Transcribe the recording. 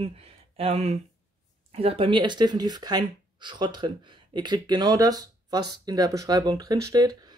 Wie gesagt, bei mir ist definitiv kein Schrott drin. Ihr kriegt genau das, was in der Beschreibung drin steht.